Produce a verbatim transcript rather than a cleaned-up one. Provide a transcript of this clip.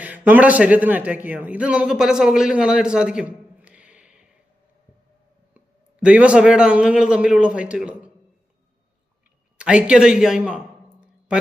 നമ്മുടെ ശരീരത്തിനെ അറ്റാക്ക് ചെയ്യാണ്. ഇത് നമുക്ക് പല സഭകളിലും കാണാനായിട്ട് സാധിക്കും. ദൈവസഭയുടെ അംഗങ്ങൾ തമ്മിലുള്ള ഫൈറ്റുകൾ, ഐക്യതയില്ലായ്മ.